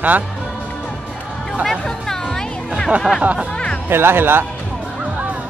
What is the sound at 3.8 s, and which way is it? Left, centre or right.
Speech, right.